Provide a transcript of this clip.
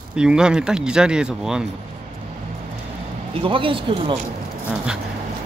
용감이 딱 이 자리에서 뭐 하는 거야? 이거 확인시켜 주려고. 아.